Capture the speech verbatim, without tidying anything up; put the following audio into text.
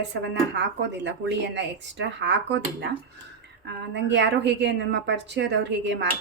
ರಸವನ್ನು ಹಾಕೋದಿಲ್ಲ, ಹುಳಿಯನ್ನು ಎಕ್ಸ್ಟ್ರಾ ಹಾಕೋದಿಲ್ಲ. ನನಗೆ ಯಾರೋ ಹೀಗೆ ನಮ್ಮ ಪರಿಚಯದವ್ರು ಹೀಗೆ.